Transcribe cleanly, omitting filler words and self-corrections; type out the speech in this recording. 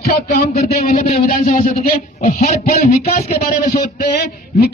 अच्छा काम करते हैं वल्लभनगर विधानसभा क्षेत्र के और हर पल विकास के बारे में सोचते हैं।